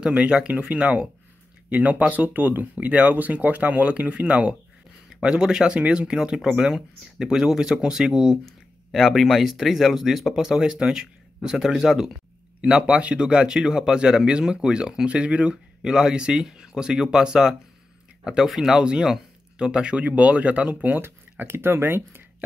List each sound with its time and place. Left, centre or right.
0.0 s speech: centre
12.6 s speech: centre
21.0 s speech: right